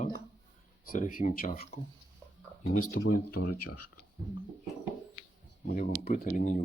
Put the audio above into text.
Да. Серафім чашку. І ми з тобою теж чашка. Ми любимо пити, Аліна.